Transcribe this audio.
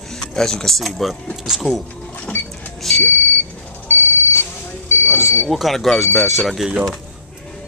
As you can see, but it's cool. Shit. What kind of garbage bag should I get, y'all?